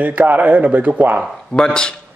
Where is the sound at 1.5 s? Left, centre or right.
Centre.